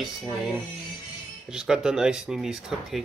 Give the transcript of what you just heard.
I just got done icing these cupcakes.